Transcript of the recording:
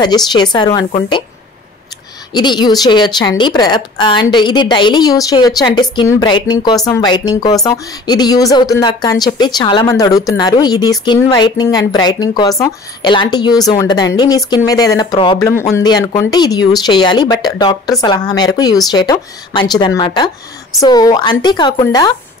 Suggest చేశారు అనుకుంటే ఇది యూజ్ చేయొచ్చండి. అండ్ ఇది డైలీ యూజ్ చేయొచ్చు అంటే స్కిన్ బ్రైట్నింగ్ కోసం, వైట్నింగ్ కోసం ఇది యూజ్ అవుతుంది అక్క అని చెప్పి చాలా మంది అడుగుతున్నారు. ఇది skin whitening and brightening కోసం ఎలాంటి యూజ్ ఉండదండి. మీ స్కిన్ మీద ఏదైనా ప్రాబ్లం ఉంది అనుకుంటే ఇది యూజ్ చేయాలి, బట్ డాక్టర్ సలహా మేరకు యూజ్ చేయటం మంచిదన్నమాట. సో అంతేకాకుండా